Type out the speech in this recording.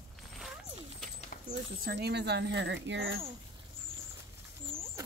Who is this? Her name is on her ear.